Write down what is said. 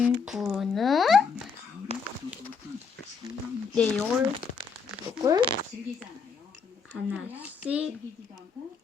분은 네, 요걸 하나씩.